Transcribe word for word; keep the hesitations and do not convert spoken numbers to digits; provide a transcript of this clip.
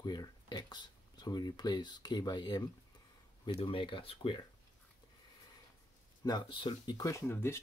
Square x. So we replace k by m with omega square. Now, so equation of this